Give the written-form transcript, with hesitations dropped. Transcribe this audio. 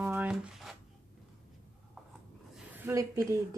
Noin. Flippity.